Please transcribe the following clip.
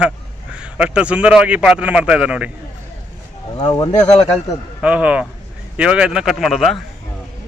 ಅಷ್ಟು ಸುಂದರವಾಗಿ ಪಾತ್ರೆನ ಮಾಡ್ತಾ ಇದ್ದಾರೆ ನೋಡಿ. ನಾವು ಒಂದೇ ಸಲ ಕಲ್ತದ್ದು. ಓಹೋ, ಇವಾಗ ಇದನ್ನ ಕಟ್ ಮಾಡೋದಾ?